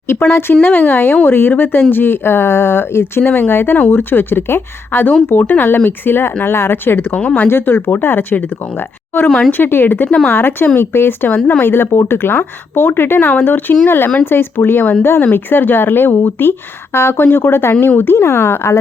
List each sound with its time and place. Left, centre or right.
0.1 s speech: left
0.6 s speech: left
7.2 s speech: left
7.4 s speech: left